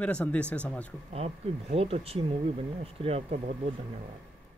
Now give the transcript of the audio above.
मेरा संदेश है समाज को। आपकी बहुत अच्छी मूवी बनी है, उसके लिए आपका बहुत बहुत धन्यवाद।